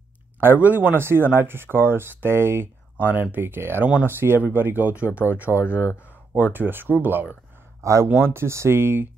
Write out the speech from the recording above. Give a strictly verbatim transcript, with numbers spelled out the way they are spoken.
I really want to see the nitrous cars stay on N P K. I don't want to see everybody go to a Pro Charger or to a screw blower. I want to see